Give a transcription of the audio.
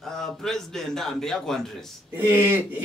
President ambĩa kũ address. Ĩĩ,